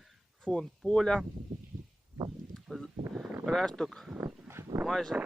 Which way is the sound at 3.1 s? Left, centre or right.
Centre.